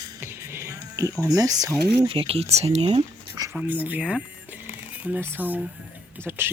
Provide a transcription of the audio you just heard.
I one są w jakiej cenie? Już Wam mówię. One są za